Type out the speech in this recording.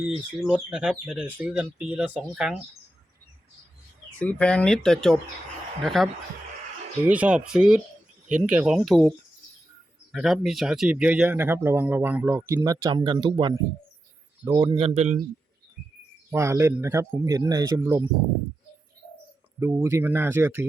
ซื้อรถนะครับ ไม่ได้ซื้อกันปีละสองครั้ง ซื้อแพงนิดแต่จบนะครับ หรือชอบซื้อเห็นแก่ของถูกนะครับ มิจฉาชีพเยอะแยะนะครับ ระวังระวังหลอกกินมัดจำกันทุกวัน โดนกันเป็นว่าเล่นนะครับ ผมเห็นในชมรม ดูที่มันน่าเชื่อถือ